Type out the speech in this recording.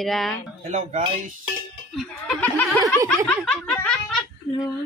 Hello guys.